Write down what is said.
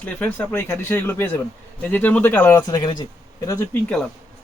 Friends আপনারা এই খাদি শাড়িগুলো পেয়ে যাবেন। এই যে এটার মধ্যে কালার আছে দেখেন, এই যে এটা হচ্ছে পিঙ্ক কালার।